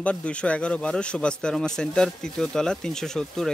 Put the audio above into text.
211-12 Subhash তেরমা centre, তৃতীয় তলা, 370।